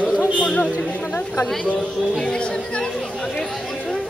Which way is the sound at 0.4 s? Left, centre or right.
Left.